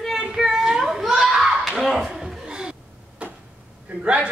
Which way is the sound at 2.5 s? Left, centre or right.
Centre.